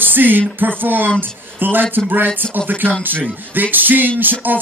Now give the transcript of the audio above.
Seen performed the length and breadth of the country. The exchange of